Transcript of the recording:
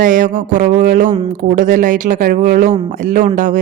കുറവുകളും കൂടുതലായിട്ടുള്ള കഴിവുകളും എല്ലാം ഉണ്ടാവുക.